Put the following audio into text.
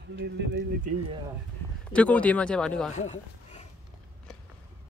呢點嘢啊？最高點啊，即係話呢個。